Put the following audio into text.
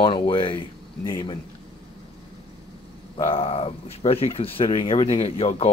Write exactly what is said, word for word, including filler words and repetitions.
Away, Neiman. Uh, especially considering everything that you're going.